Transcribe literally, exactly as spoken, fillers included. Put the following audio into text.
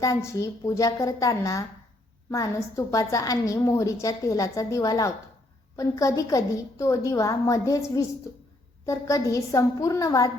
देवतांची पूजा करताना माणूस तुपाचा आणि मोहरीच्या तेलाचा दिवा लावतो, पण कधी कधी तो दिवा मध्येच विझतो, तर कधी संपूर्ण वात.